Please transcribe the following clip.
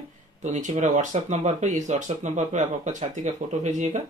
तो नीचे मेरा व्हाट्सअप नंबर पर, इस व्हाट्सअप नंबर पर आप आपका छाती का फोटो भेजिएगा।